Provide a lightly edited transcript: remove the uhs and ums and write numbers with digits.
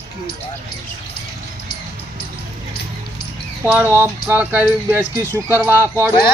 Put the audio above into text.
પણ આમ કળ કરીને બેસકી શું કરવા કોડું?